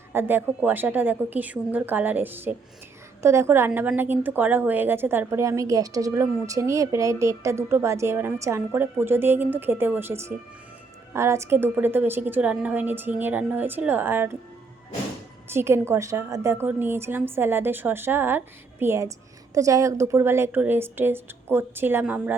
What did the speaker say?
আর দেখো কুয়াশাটা দেখো কি সুন্দর কালার এসছে। তো দেখো রান্নাবান্না কিন্তু করা হয়ে গেছে। তারপরে আমি গ্যাস ট্যাসগুলো মুছে নিয়ে প্রায় 1:30 2টো বাজে, এবার আমি চান করে পুজো দিয়ে কিন্তু খেতে বসেছি। আর আজকে দুপুরে তো বেশি কিছু রান্না হয়নি, ঝিঙে রান্না হয়েছিল আর চিকেন কষা। আর দেখো নিয়েছিলাম স্যালাডে শসা আর পেঁয়াজ। তো যাই হোক, দুপুরবেলা একটু রেস্ট টেস্ট করছিলাম আমরা।